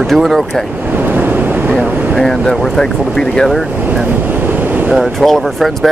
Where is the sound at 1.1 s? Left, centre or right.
Right.